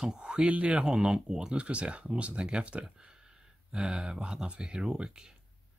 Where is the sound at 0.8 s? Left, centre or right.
Centre.